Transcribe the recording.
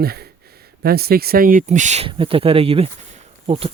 Ben 80-70 metrekare gibi.